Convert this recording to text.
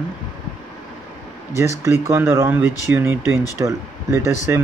Just click on the ROM which you need to install. Let us say